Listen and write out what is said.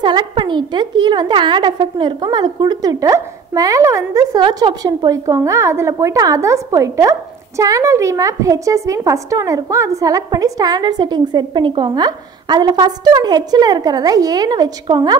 Select பண்ணிவிட்டு கீழே வந்து ஆட் எஃபெக்ட்னு இருக்கும், அதை கொடுத்துட்டு மேலே வந்து சர்ச் ஆப்ஷன் போய்க்கோங்க. அதில் போயிட்டு அதர்ஸ் போயிட்டு சேனல் ரீமேப் ஹெச்எஸ்வின்னு ஃபஸ்ட்டு ஒன்று இருக்கும், அது செலக்ட் பண்ணி standard setting set பண்ணிக்கோங்க. அதில் ஃபஸ்ட்டு ஒன் ஹெச்சில் இருக்கிறத ஏன்னு வச்சுக்கோங்க.